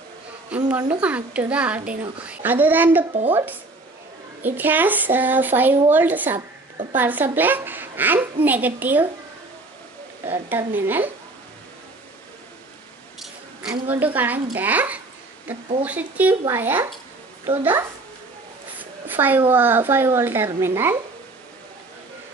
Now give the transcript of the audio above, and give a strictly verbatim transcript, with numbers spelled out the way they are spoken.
I'm going to connect to the Arduino. Other than the ports, it has uh, five volt sub power supply and negative uh, terminal. I'm going to connect there the positive wire to the five, uh, five volt terminal.